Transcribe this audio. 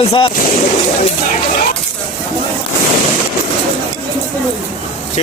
Sir.